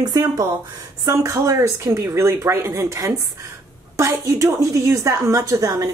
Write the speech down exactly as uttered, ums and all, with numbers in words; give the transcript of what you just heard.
Example, some colors can be really bright and intense, but you don't need to use that much of them. And